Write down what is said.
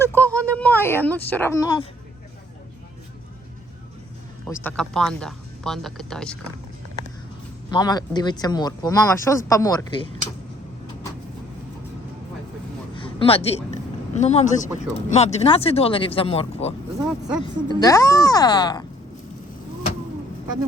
Нікого немає, ну все одно. Ось така панда, панда китайська. Мама дивиться моркву. Мама, що по моркві? Мама, ну, мам, По чому? Мам, 12 доларів за моркву. За це Да. Та не.